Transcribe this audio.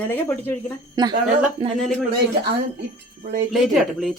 പൊട്ടിച്ചൊഴിക്കണേ. Plate കേട്ടോ, plate.